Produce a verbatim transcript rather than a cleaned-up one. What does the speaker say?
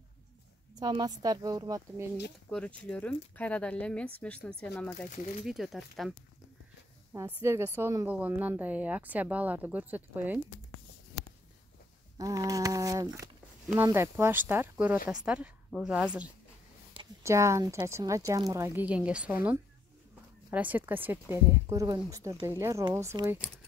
Саламатсыздарбы, урматтуу менин YouTube көрүүчүлөрүм! Кайрадан эле мен Смешной Цена магазинден видео тарттым. Сиздерге сонун болгон мындай акция бааларды көрсөтүп коеюн. Мындай плащтар көрүп атасыздар, уже азыр жаан чачынга, жамгырга кийгенге сонун. Расцветка цветтери көргөнүңүздөрдөй эле розовый.